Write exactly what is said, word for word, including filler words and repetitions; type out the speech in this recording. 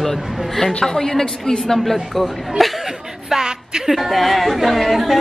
Blood. Ako yung nag-squeeze ng blood ko. Fact.